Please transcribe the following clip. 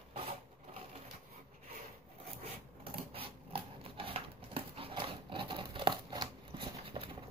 (no speech)